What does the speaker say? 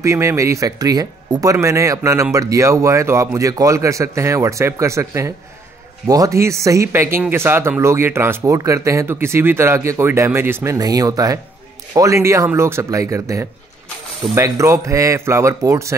में मेरी फैक्ट्री है। ऊपर मैंने अपना नंबर दिया हुआ है, तो आप मुझे कॉल कर सकते हैं, व्हाट्सएप कर सकते हैं। बहुत ही सही पैकिंग के साथ हम लोग ये ट्रांसपोर्ट करते हैं, तो किसी भी तरह के कोई डैमेज इसमें नहीं होता है। ऑल इंडिया हम लोग सप्लाई करते हैं। तो बैकड्रॉप है, फ्लावर पॉट्स हैं।